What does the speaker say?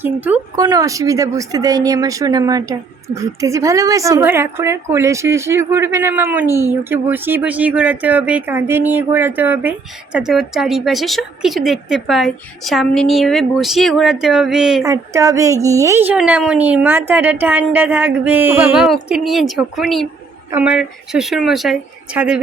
কিন্তু কোনো অসুবিধা বুঝতে দেয়নি আমার সোনা মাটা। ঘুরতে যে ভালোবাসে। আবার এখন আর কোলে শুয়ে শুয়ে ঘুরবে না মামনি, ওকে বসিয়ে বসিয়ে ঘোরাতে হবে, কাঁধে নিয়ে ঘোরাতে হবে, যাতে ওর চারিপাশে সব কিছু দেখতে পায়। সামনে নিয়ে এভাবে বসিয়ে ঘোরাতে হবে, আর তবে গিয়েই সোনামণির মাথাটা ঠান্ডা থাকবে। বাবা, ওকে নিয়ে যখনই আমার শ্বশুরমশাই ছাদে।